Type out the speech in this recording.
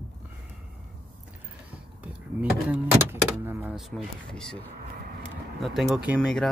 Permítanme que con una mano es muy difícil. No tengo quien me grabe.